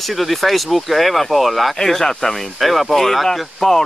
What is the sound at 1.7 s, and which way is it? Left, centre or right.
Speech, centre.